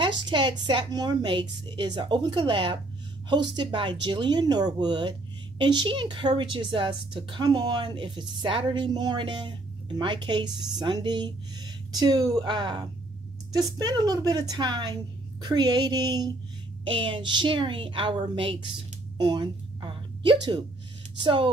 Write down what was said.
Hashtag Satmore Makes is an open collab hosted by Jillian Norwood, and she encourages us to come on if it's Saturday morning, in my case, Sunday, to spend a little bit of time creating and sharing our makes on YouTube. So